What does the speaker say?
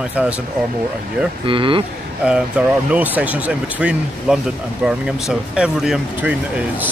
5,000 or more a year. There are no stations in between London and Birmingham, so everybody in between is